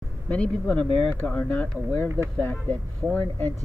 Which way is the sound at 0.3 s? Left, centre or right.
Centre.